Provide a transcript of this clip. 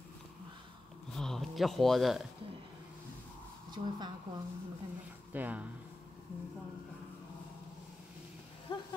哦，就活的。对，就会发光，有没有看到？对啊。荧光。